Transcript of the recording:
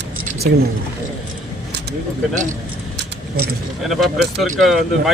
ಓಕೆನಾ? ಏನಪ್ಪ, press work ಒಂದು.